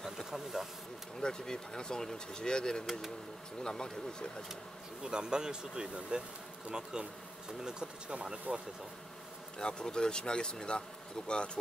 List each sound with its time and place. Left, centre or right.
0.3 s speech: centre
1.2 s speech: centre
5.0 s speech: centre
9.6 s speech: left